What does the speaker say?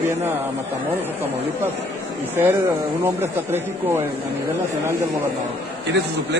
Bien a Matamoros, a Tamaulipas, y ser un hombre estratégico a nivel nacional del gobernador. ¿Tiene su suplente?